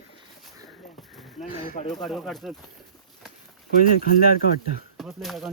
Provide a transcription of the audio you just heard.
नाही नाही, काढ काढ काढ. कोणी खाल्ल्यासारखं वाटतं. बसले.